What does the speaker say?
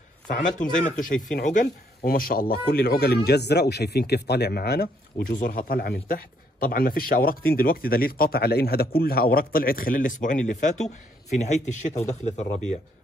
فعملتهم زي ما أنتم شايفين عجل، وما شاء الله كل العجل مجزرة، وشايفين كيف طالع معانا وجذورها طالعه من تحت. طبعا ما فيش أوراق تين دلوقتي، دليل قاطع على ان هذا كلها أوراق طلعت خلال الاسبوعين اللي فاتوا في نهاية الشتاء ودخلة الربيع.